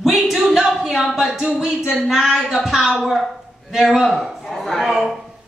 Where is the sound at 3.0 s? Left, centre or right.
Centre.